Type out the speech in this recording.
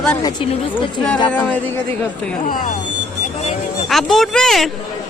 খাবার খাচ্ছি, নুডলস খাচ্ছি। এদিকে এদিকে করতে গেল। আব্বু উঠবে?